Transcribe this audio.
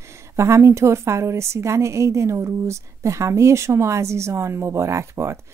و همینطور فرارسیدن عید نوروز به همه شما عزیزان مبارک باد.